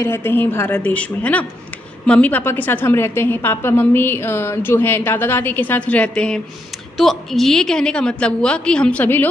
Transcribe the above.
रहते हैं भारत देश में, है ना। मम्मी पापा के साथ हम रहते हैं, पापा मम्मी जो हैं दादा दादी के साथ रहते हैं। तो ये कहने का मतलब हुआ कि हम सभी लोग।